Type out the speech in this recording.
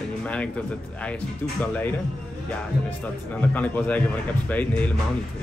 En je merkt dat het ergens naartoe kan leiden. Ja, dan kan ik wel zeggen van ik heb spijt. Nee, helemaal niet.